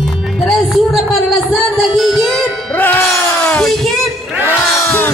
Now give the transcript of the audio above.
Tres hurra para la Santa, hip, hip. Hip, hip.